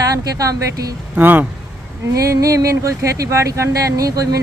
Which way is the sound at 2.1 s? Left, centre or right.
Right.